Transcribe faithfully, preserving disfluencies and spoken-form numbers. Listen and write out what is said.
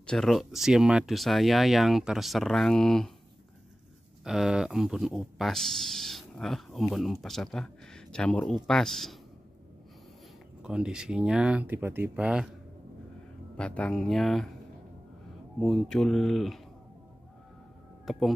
Jeruk siam madu saya yang terserang eh, embun upas, ah, embun upas apa? Jamur upas. Kondisinya tiba-tiba batangnya muncul tepung.